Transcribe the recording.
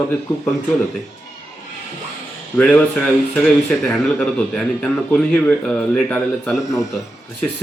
बाबतीत खूप पंक्च्युअल होते. वेळेवर सगळे विषय ते हँडल करत होते आणि त्यांना कोणीही लेट आलेलं चालत नव्हतं. असे.